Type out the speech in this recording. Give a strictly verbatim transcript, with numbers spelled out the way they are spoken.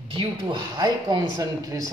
Due to high concentration.